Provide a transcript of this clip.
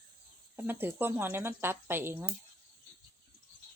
ถ้ามันถือความร้อนเนี่ยมันตัดไปเองมัน